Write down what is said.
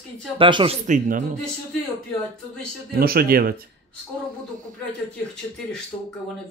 Кінця Да що ж стыдно, ну. Туди-сюди опять, туди-сюди Ну що опять. Делать? Скоро буду купляти отих чотири штуки, вони.